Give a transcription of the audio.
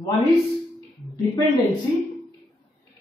One is dependency.